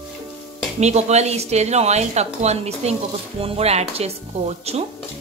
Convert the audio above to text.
మీకు ఒకవేళ ఈ స్టేజ్లో ఆయిల్ తక్కువ అనిపిస్తే ఇంకొక స్పూన్ కూడా యాడ్ చేసుకోవచ్చు.